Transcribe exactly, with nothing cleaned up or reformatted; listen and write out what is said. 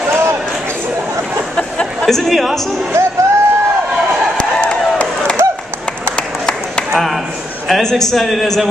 Isn't he awesome? Uh, as excited as I